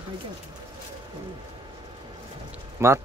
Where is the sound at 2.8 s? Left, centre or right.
Centre.